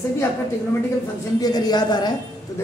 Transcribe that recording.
भी आपका trigonometrical function भी अगर याद आ रहा है तो।